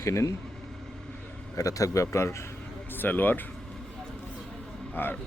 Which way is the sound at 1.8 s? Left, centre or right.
Left.